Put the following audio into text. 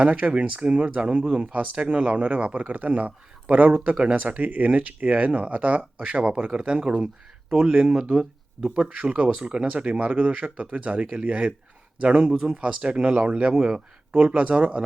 वाहनाच्या विंडस्क्रीनवर जाणूनबुजून फास्टॅग न लावणाऱ्या वापरकर्त्यांना परावृत्त करण्यासाठी NHAIनं आता अशा वापरकर्त्यांकडून टोल लेनमधून दुप्पट शुल्क वसूल करण्यासाठी मार्गदर्शक तत्त्वे जारी केली आहेत. जाणूनबुजून फास्टॅग न लावल्यामुळे टोल प्लाझावर.